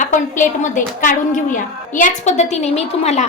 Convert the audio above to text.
आपण प्लेटमध्ये काढून घेऊया. याच पद्धतीने मी तुम्हाला.